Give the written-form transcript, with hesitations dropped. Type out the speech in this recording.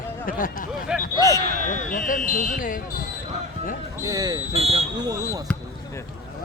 원템 선수네. 예? 예, 저희 그냥 응원 왔어요. 예.